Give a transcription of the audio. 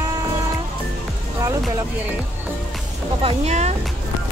Lalu belok kiri. Pokoknya.